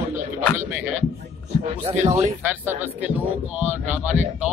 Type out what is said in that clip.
Hotel के बगल में है, उसके लोग, फायर सर्विस के लोग और हमारे डॉग।